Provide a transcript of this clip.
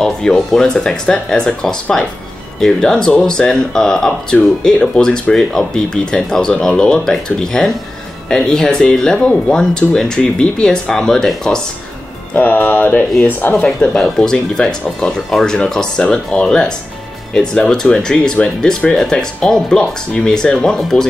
Of your opponent's attack stat as a cost 5. If you've done so, send up to 8 opposing spirit of BP 10,000 or lower back to the hand. And it has a level 1, 2, and 3 BPS armor that costs that is unaffected by opposing effects of original cost 7 or less. Its level 2 and 3 is when this spirit attacks all blocks, you may send one opposing